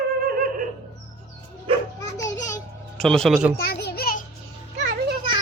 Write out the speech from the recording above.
চলো চলো চলো।